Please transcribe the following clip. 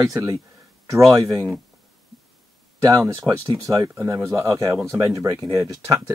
Basically driving down this quite steep slope and then was like, okay, I want some engine braking here, just tapped it.